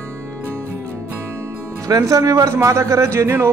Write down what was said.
Friends and viewers, మా దగ్గర genuine.